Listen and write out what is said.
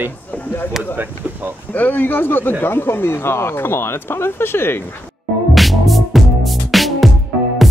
Floats back to the top. Oh, you guys got the gunk on me as well. Oh, come on, it's part of fishing.